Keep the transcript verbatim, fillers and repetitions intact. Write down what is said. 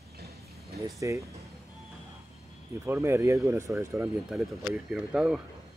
Con este informe de riesgo de nuestro gestor ambiental, Héctor Fabio Espino Hurtado.